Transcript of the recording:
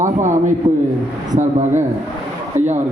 அமைப்பு சார்பாக ஐயா அவர்கள்.